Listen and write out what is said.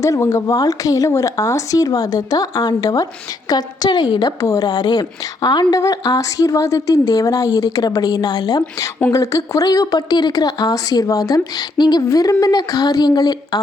உங்கள் வாழ்க்கையில் ஒரு ஆசீர்வாதத்தை ஆண்டவர் கட்டளையிட போகிறாரு. ஆண்டவர் ஆசீர்வாதத்தின் தேவனாக இருக்கிறபடியினால உங்களுக்கு குறைவுபட்டு இருக்கிற ஆசீர்வாதம், நீங்கள் விரும்பின காரியங்களில்.